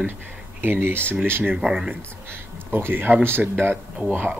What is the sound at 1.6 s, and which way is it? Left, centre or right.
Speech, centre.